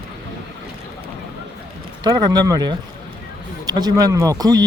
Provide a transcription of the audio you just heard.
따라간단 말이에요. 하지만 뭐 그